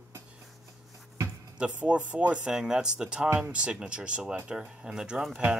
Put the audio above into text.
The 4-4 thing, that's the time signature selector, and the drum pattern.